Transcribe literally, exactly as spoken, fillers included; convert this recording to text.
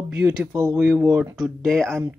Beautiful viewer, today I'm